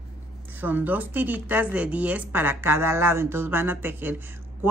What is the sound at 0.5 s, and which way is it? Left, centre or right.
A woman's voice, centre.